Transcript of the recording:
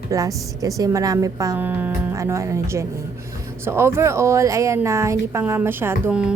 Plus kasi marami pang ano-ano dyan eh. So overall, ayan na, hindi pa nga masyadong